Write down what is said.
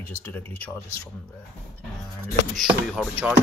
Just directly charge this from there. And let me show you how to charge.